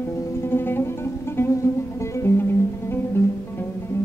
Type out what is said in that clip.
(no speech)